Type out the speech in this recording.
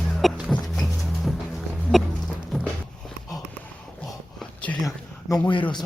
체력 너무 외로워서.